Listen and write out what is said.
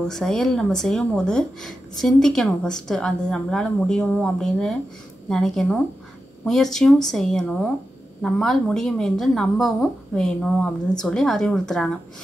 செயல் நம்ம செய்யும் போது சிந்திக்கணும் ஃபஸ்ட்டு, அது நம்மளால் முடியும் அப்படின்னு நினைக்கணும், முயற்சியும் செய்யணும், நம்மால் முடியும் என்று நம்பவும் வேணும் அப்படின்னு சொல்லி அறிவுறுத்துகிறாங்க.